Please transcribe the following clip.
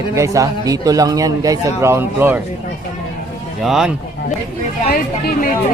Guys ha, dito lang yan guys sa ground floor. Yan. 5K may.